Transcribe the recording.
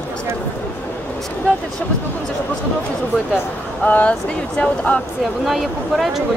Давайте ще поспілкуємося, щоб розкадровки зробити. Скажіть, ця от акція, вона є попереджувальною?